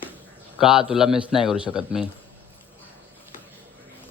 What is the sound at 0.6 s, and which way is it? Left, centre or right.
Speech, centre.